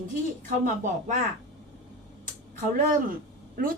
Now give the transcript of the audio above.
ที่เขามาบอกว่า เขาเริ่มรู้